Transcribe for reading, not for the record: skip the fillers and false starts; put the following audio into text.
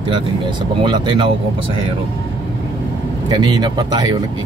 Natin guys, habang wala tayo nakukuha pasahero. Kanina pa tayo.